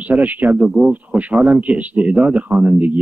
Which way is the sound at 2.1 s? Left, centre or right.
Centre.